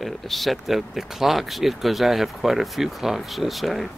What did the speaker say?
Set the clocks, because I have quite a few clocks inside.